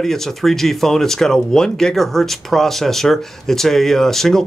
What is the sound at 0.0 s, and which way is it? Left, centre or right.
Speech, centre.